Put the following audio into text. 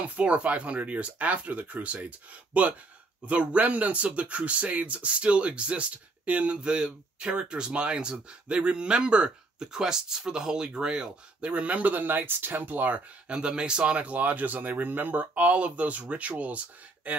400 or 500 years after the Crusades, but the remnants of the Crusades still exist in the characters' minds, and they remember the quests for the Holy Grail. They remember the Knights Templar and the Masonic lodges, and they remember all of those rituals.